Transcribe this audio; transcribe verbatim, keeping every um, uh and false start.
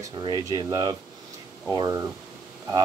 Or A J Love or uh,